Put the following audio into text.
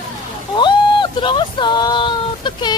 오, 들어갔어. 어떡해.